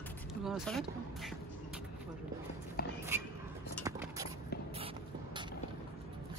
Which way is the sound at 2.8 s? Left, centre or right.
Left.